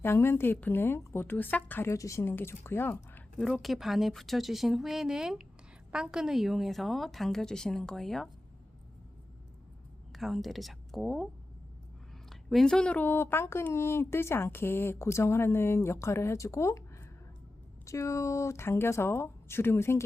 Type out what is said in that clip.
양면 테이프는 모두 싹 가려주시는 게 좋고요. 이렇게 반에 붙여주신 후에는 빵끈을 이용해서 당겨주시는 거예요. 가운데를 잡고 왼손으로 빵끈이 뜨지 않게 고정을 하는 역할을 해주고 쭉 당겨서 주름이 생기게.